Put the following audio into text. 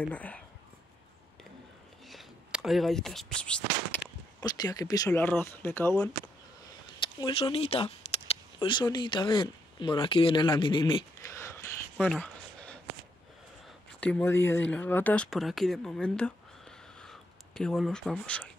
Nada. Hay galletas. Pss, pss. Hostia, que piso el arroz. Me cago en... Wilsonita. Wilsonita, ven. Bueno, aquí viene la mini-me. Bueno. Último día de las gatas por aquí de momento. Que igual nos vamos hoy.